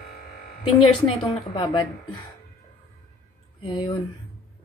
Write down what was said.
10 years na itong nakababad. Ayun.